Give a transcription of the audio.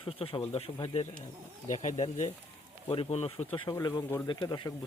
সুস্থ সবল। দর্শক ভাইদের দেখাই দেন যে পরিপূর্ণ সুস্থ সবল এবং গরু দেখলে দর্শক।